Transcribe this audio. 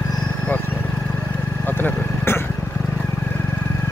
बस, अतने पे।